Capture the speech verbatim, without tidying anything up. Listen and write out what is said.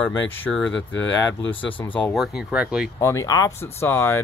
To make sure that the AdBlue system is all working correctly. On the opposite side,